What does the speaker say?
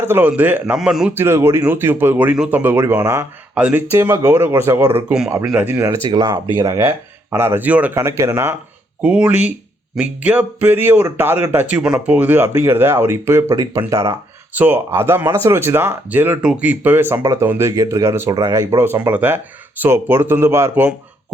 நேரத்தில் வந்து நம்ம 120 கோடி, 130 கோடி, 150 கோடி வாங்கினா அது நிச்சயமாக கௌரவ குறைச்சா கூட இருக்கும் அப்படின்னு ரஜினி நினச்சிக்கலாம் அப்படிங்கிறாங்க. ஆனால் ரஜினியோட கணக்கு என்னென்னா, கூலி மிகப்பெரிய ஒரு டார்கெட் அச்சீவ் பண்ண போகுது அப்படிங்கிறத அவர் இப்போவே ப்ரெடிக்ட் பண்ணிட்டாராம். ஸோ அதை மனசில் வச்சு தான் ஜெயிலர் 2க்கு இப்போவே சம்பளத்தை வந்து கேட்டிருக்காருன்னு சொல்கிறாங்க, இவ்வளோ சம்பளத்தை. ஸோ பொறுத்து வந்து பார்ப்போம்.